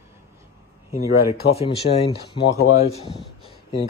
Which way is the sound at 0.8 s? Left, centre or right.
Centre.